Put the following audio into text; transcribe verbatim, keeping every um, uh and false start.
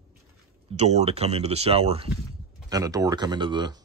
Door to come into the shower and a door to come into the